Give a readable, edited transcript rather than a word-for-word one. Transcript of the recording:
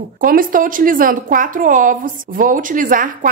Como estou utilizando 4 ovos, vou utilizar